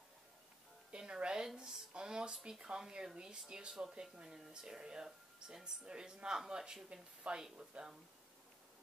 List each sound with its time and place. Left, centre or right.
0.9 s speech: centre